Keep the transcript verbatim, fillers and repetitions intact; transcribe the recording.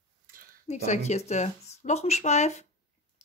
Wie gesagt, hier ist das Loch im Schweif.